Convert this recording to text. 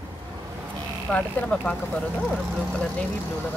இப்போ அடுத்து நம்ம பார்க்க போகிறது ஒரு blue colour, navy ப்ளூவில்.